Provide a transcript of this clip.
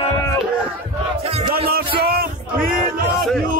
Donald Trump, we love you.